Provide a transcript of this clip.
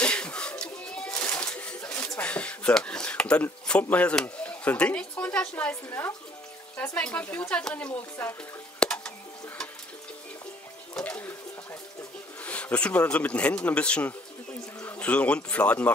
So, und dann formt man hier so ein Ding. Nichts runterschmeißen, ne? Da ist mein Computer drin im Rucksack. Das tut man dann so mit den Händen ein bisschen zu so einem runden Fladen machen.